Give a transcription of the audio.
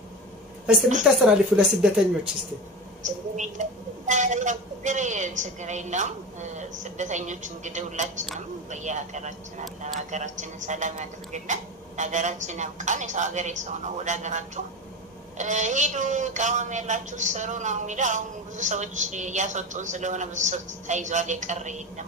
እስቲ የምታስተላልፊው ለስደተኞች እስቲ። ችግር የለውም። ስደተኞች እንግዲህ ሁላችንም በየሀገራችን አለ፣ ሀገራችንን ሰላም ያድርግልን፣ ሀገራችን ያብቃን። የሰው ሀገር የሰው ነው። ወደ ሀገራችሁ ሄዱ፣ ቀማም ያላችሁ ስሩ ነው የሚለው። አሁን ብዙ ሰዎች እያስወጡን ስለሆነ ብዙ ሰው ተይዟል፣ የቀረ የለም።